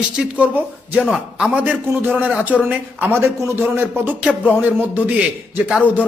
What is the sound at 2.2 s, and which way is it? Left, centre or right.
A man's voice, right.